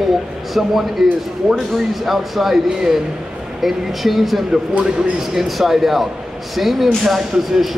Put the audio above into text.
Someone is 4 degrees outside in and you change them to 4 degrees inside out. Same impact position.